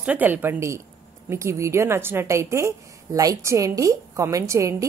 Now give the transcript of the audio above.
తెలపండి. మీకు ఈ వీడియో నచ్చినట్టయితే లైక్ చేయండి, కామెంట్ చేయండి.